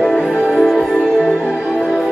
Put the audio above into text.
(no speech)